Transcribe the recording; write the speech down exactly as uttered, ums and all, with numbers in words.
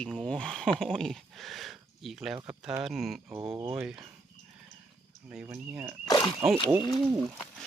โง่ย อีกแล้วครับท่าน โอ้ย อะไรวะเนี่ย เอ้าโอ้